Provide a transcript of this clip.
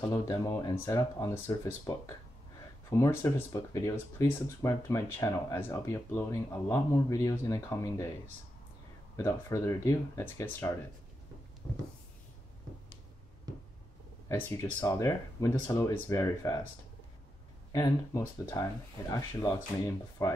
Hello demo and setup on the Surface Book. For more Surface Book videos, please subscribe to my channel as I'll be uploading a lot more videos in the coming days. Without further ado, let's get started. As you just saw there, Windows Hello is very fast. And most of the time, it actually logs me in before I